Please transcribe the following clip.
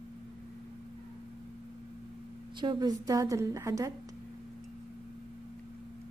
شوف بيزداد العدد.